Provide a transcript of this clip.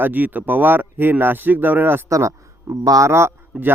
अजित पवार हे नाशिक दौऱ्यावर असताना 12.